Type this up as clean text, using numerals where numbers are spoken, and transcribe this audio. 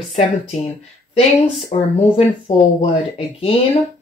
17. Things are moving forward again.